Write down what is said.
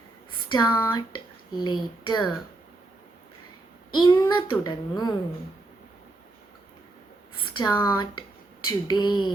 Start later. ഇന്ന് തുടങ്ങൂ. Start today.